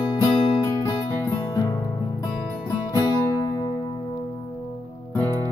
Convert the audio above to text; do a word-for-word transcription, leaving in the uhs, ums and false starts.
(no speech)